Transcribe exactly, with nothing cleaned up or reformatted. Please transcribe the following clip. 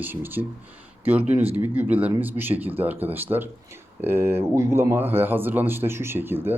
İçin. Gördüğünüz gibi gübrelerimiz bu şekilde arkadaşlar. Ee, uygulama ve hazırlanış da şu şekilde.